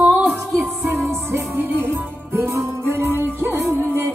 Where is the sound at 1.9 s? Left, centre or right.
Right.